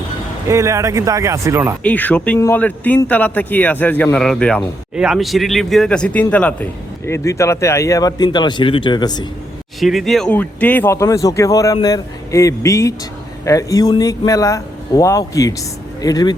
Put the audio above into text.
এই লেখাটা কিন্তু আগে আসিল না। এই শপিং মলের তিন তালাতে কি আছে আজকে আপনারা দেয়ামু। এই আমি সিঁড়ি লিফট দিয়ে যাইতেছি তিন তালাতে, এই দুই তালাতে আইয়ে আবার তিন তালা সিঁড়ি দুইটা যাইতেছি। সিঁড়ি দিয়ে উঠতেই প্রথমে চোখে পড়ে আপনার এই বিট ইউনিক মেলা ওয়াও কিডস। এটার।